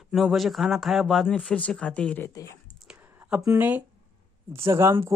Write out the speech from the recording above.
9 बजे खाना खाया, बाद में फिर से खाते ही रहते हैं। अपने जगाम को।